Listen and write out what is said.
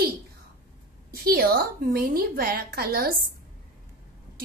Here many colors.